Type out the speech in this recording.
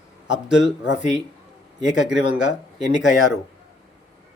అబ్దుల్ రఫీ ఏకగ్రీవంగా ఎన్నికయ్యారు.